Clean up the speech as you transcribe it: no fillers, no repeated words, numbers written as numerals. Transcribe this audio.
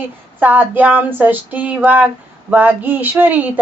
సాధ్యాం Shashthi Vageshwari.